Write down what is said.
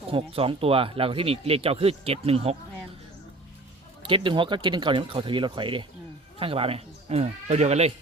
6 2ตัวแล้วก็ที่นี่เลขเจ้าคือ716 แม่น 716กับ719เนี่ยมันเข้าทะเบียนรถข่อยเด้ อืม ข้างกระบะไหมเออตัวเดียวกันเลย